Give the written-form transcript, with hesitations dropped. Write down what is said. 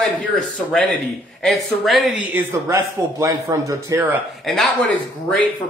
Here is Serenity, and Serenity is the restful blend from doTERRA, and that one is great for